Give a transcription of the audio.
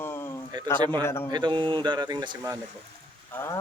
Karamihan ng Itong darating na semana po. Ah.